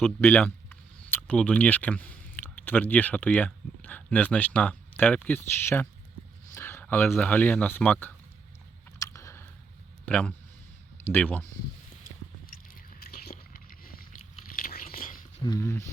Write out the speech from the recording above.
Тут біля плодоніжки твердіша, то є незначна терпкість ще, але взагалі на смак прям диво.